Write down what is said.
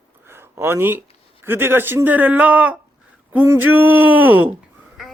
아니, 그대가 신데렐라? 공주!